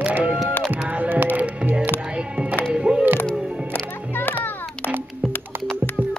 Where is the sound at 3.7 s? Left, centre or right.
Left.